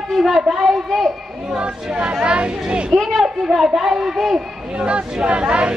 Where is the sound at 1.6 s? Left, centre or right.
Right.